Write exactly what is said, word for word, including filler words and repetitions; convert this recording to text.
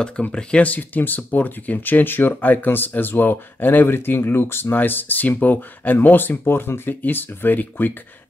Comprehensive theme support, you can change your icons as well, and everything looks nice, simple, and most importantly is very quick.